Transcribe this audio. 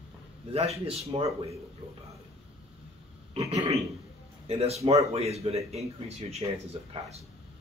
There's actually a smart way to go about it. And that smart way is going to increase your chances of passing.